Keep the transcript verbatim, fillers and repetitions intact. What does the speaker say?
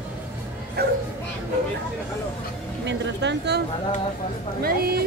Mientras tanto, Mari.